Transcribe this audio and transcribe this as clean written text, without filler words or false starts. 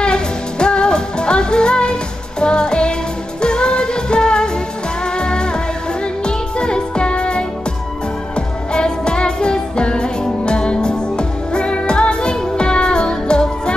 Let go of the light, fall into the dark side beneath the sky, as black as diamonds. We're running out of time.